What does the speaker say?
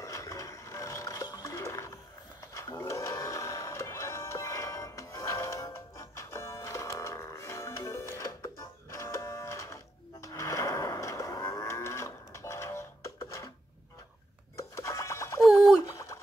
Ui.